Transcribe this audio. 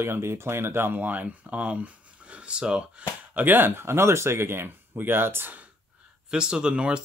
Going to be playing it down the line. So, again, another Sega game. We got Fist of the North.